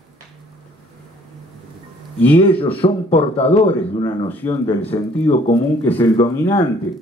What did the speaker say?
Y ellos son portadores de una noción del sentido común que es el dominante.